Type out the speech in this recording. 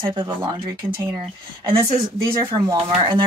Type of a laundry container. And these are from Walmart, and